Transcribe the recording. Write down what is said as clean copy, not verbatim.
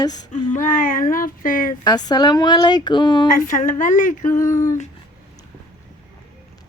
By, আল্লাহ হাফেজ। আসসালামু আলাইকুম। আসসালামু আলাইকুম।